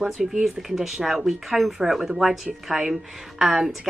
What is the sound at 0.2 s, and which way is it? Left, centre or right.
Speech, centre.